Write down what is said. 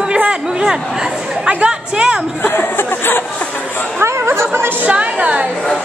Move your head, move your head. I got Tim. Hi, what's up with the shy guy?